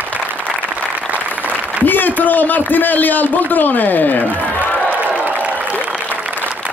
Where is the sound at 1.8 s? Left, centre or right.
Left.